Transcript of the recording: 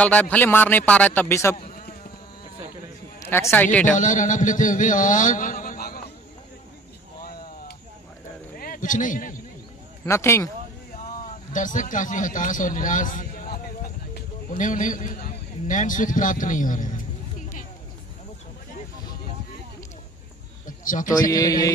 चल रहा है, भले मार नहीं पा रहा है तब भी सब एक्साइटेड है। Bowler run up लेते हुए और कुछ नहीं, नथिंग। दर्शक काफी हताश और निराश, उन्हें नैन सुख प्राप्त नहीं हो रहा है। तो ये।